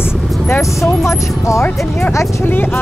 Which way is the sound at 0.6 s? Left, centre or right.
Left.